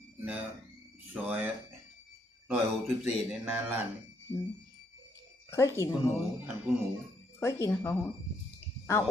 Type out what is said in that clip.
นะ ซอย 164 ในหน้าร้านนี่ เคยกิ๋น คุณหมู ร้านคุณหมู เคยกิ๋นเขา เอา